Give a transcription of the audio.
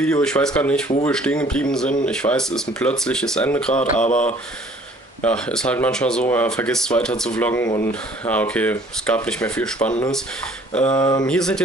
Video, ich weiß gar nicht, wo wir stehen geblieben sind. Ich weiß, es ist ein plötzliches Ende gerade, aber ja, ist halt manchmal so, man vergisst weiter zu vloggen und ja, okay, es gab nicht mehr viel Spannendes. Hier seht ihr